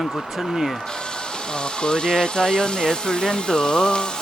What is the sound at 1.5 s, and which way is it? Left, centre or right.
Speech, left.